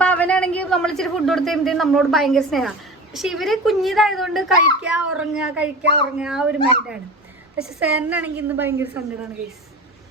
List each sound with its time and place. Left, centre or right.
0.0 s a man's voice: centre